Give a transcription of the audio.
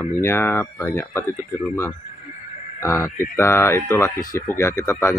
Kambingnya banyak banget itu di rumah. Nah, kita itu lagi sibuk ya, kita tanya.